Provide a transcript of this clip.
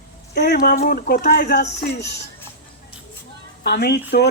এই মামুন, কোথায় যাচ্ছিস? আমি তোর।